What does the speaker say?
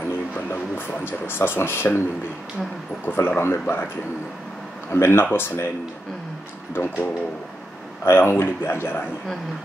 Ani Bandabugu frontière, station Shell min bɛ yen, o kɔfɛla la, an bɛ baara kɛ yen nɔ, an bɛ nakɔ sɛnɛ yen nɔ. Donc a y'an wele bi, a diyara an ye.